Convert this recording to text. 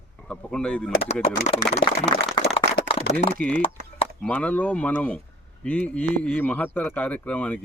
తప్పకుండా ఇది మంచిగా జరుగుతుంది. దీనికి మనలో మనము ఈ ఈ ఈ మహత్తర కార్యక్రమానికి.